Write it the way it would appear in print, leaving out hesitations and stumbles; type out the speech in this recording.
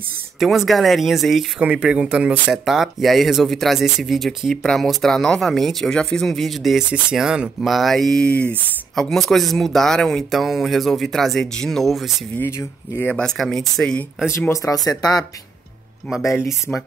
Tem umas galerinhas aí que ficam me perguntando meu setup, e aí eu resolvi trazer esse vídeo aqui pra mostrar novamente. Eu já fiz um vídeo desse esse ano, mas algumas coisas mudaram, então eu resolvi trazer de novo esse vídeo, e é basicamente isso aí. Antes de mostrar o setup, uma belíssima